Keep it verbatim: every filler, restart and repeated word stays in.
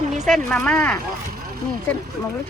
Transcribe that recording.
มีเส้นมาม่า นี่เส้นมาม่า.